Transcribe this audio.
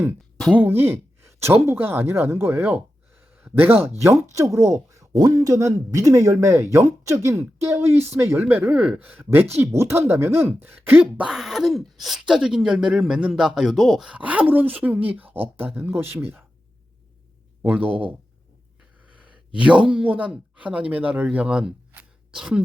부흥이 전부가 아니라는 거예요. 내가 영적으로 온전한 믿음의 열매, 영적인 깨어있음의 열매를 맺지 못한다면은 그 많은 숫자적인 열매를 맺는다 하여도 아무런 소용이 없다는 것입니다. 오늘도 영원한 하나님의 나라를 향한 참.